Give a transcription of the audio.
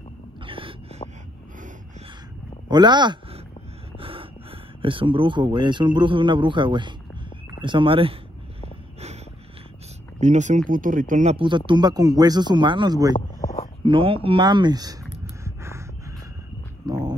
Hola. Es un brujo, güey. Es un brujo, es una bruja, güey. Esa madre vino a hacer un puto ritual en una puta tumba con huesos humanos, güey. No mames. No.